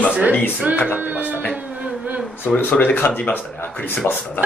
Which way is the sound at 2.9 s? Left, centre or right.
Left.